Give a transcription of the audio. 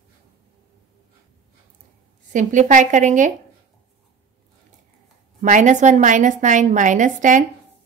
Simplify करेंगे, -1 -9 -10।